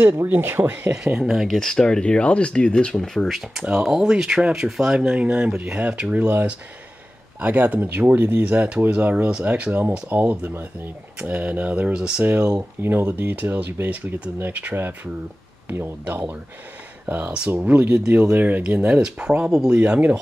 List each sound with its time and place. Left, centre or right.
0.0 s speech: right
1.0 s speech: centre
1.6 s speech: centre
12.8 s speech: right
17.0 s speech: right
17.5 s speech: right
17.7 s speech: centre